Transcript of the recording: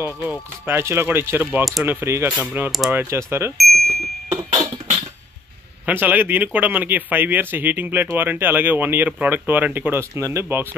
ఒక స్పాచులా కూడా ఇచ్చారు బాక్స్లోనే ఫ్రీగా కంపెనీ వారు ప్రొవైడ్ చేస్తారు ఫ్రెండ్స్. అలాగే దీనికి కూడా మనకి 5 years heating plate warranty, అలాగే 1 year product warranty కూడా వస్తుందండి. బాక్స్లో.